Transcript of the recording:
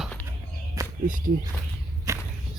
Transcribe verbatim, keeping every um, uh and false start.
ইষ্টি।